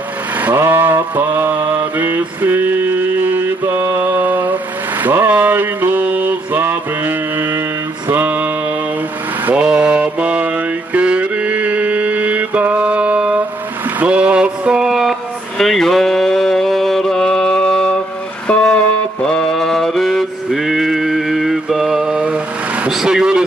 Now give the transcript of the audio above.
Aparecida, dai-nos a bênção, ó Mãe querida, Nossa Senhora Aparecida. O Senhor.